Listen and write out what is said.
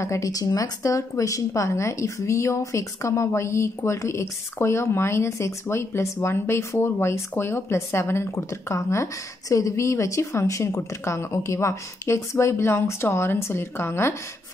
Teaching maths third question பாருங்கள். If v of x comma y equal to x square minus xy plus 1 by 4 y square plus 7 கொடுத்துருக்காங்க. So இது v வச்சு function கொடுத்துருக்காங்க, ஓகேவா? X Y belongs to ஆர்ன்னு சொல்லியிருக்காங்க.